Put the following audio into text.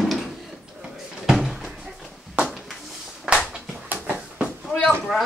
Hurry up, bro.